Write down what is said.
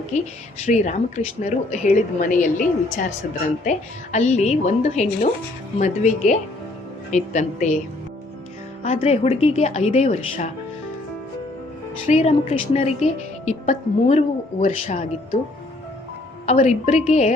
ಶ್ರೀರಾಮಕೃಷ್ಣರು ಹೇಳಿದ ಮನೆಯಲ್ಲಿ ವಿಚಾರಿಸಿದ್ರಂತೆ. ಅಲ್ಲಿ ಒಂದು ಹೆಣ್ಣು ಮದುವೆಗೆ ಇತ್ತಂತೆ. ಆದರೆ ಹುಡುಗಿಗೆ 5 ವರ್ಷ, ಶ್ರೀರಾಮಕೃಷ್ಣರಿಗೆ 23 ವರ್ಷ ಆಗಿತ್ತು. ಅವರಿಬ್ಬರಿಗೆ.